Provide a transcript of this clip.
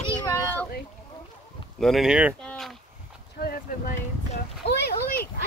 Zero. None in here. No. Charlie has been laying, so. Oh wait, oh wait.